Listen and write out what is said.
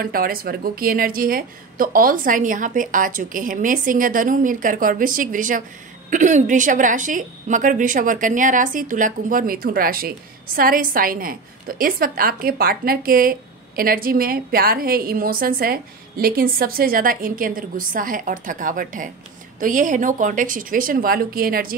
Taurus Virgo की energy है। तो ऑल साइन यहाँ पे आ चुके हैं। मेष, सिंह, धनु, मीन, कर्क और वृश्चिक, वृषभ राशि, मकर, वृषभ और कन्या राशि, तुला, कुंभ और मिथुन राशि, सारे साइन हैं। तो इस वक्त आपके पार्टनर के एनर्जी में प्यार है, इमोशंस है, लेकिन सबसे ज़्यादा इनके अंदर गुस्सा है और थकावट है। तो ये है no contact situation वालों की एनर्जी।